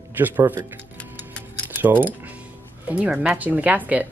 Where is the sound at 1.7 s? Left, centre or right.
Right.